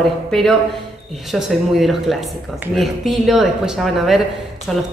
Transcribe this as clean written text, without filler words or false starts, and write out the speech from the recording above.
Pero yo soy muy de los clásicos. Mi estilo, después ya van a ver, son los